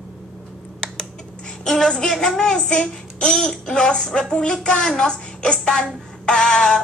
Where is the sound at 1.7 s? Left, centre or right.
Centre.